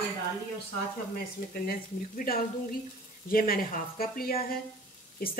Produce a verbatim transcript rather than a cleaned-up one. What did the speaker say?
डाल ली और साथ ही अब मैं इसमें कंडेंस मिल्क भी डाल दूंगी। ये मैंने हाफ कप लिया है। इस।